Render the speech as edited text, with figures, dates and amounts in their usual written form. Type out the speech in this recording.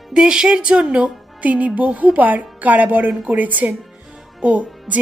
দেশের জন্য তিনি বহুবার কারাবরণ করেছেন ও।